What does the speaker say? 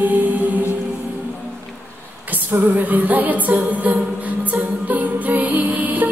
'Cause for every lie I tell them be three.